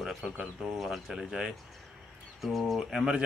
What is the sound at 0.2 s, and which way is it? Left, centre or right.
Speech, centre.